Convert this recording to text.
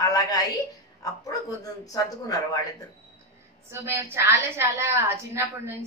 అలాగా అయ్యి అప్పుడు కొంచెం సర్దుకున్నారు వాళ్ళిద్దరు. సో మేము చాలా చాలా చిన్నప్పటి నుంచి.